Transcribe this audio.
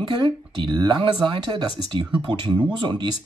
Die lange Seite, das ist die Hypotenuse und die ist